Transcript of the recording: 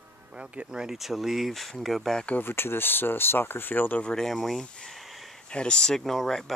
Well, getting ready to leave and go back over to this soccer field over at Amween. Had a signal right by